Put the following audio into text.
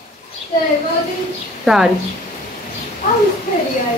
მოდი. რა არის? ყავისფერია.